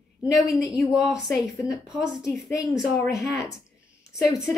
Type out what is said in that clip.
Knowing that you are safe and that positive things are ahead. So today,